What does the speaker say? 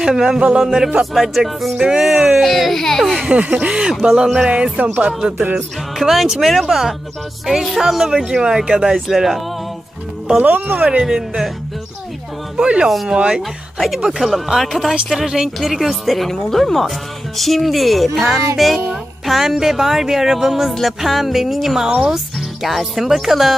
Hemen balonları patlatacaksın değil mi? Evet. Balonları en son patlatırız. Kıvanç merhaba. El salla bakayım arkadaşlara. Balon mu var elinde? Balon var. Hadi bakalım arkadaşlara renkleri gösterelim, olur mu? Şimdi pembe Barbie arabamızla pembe Minnie Mouse gelsin bakalım.